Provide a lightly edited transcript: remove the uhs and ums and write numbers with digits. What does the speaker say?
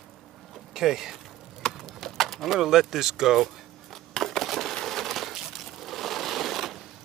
Okay, I'm going to let this go.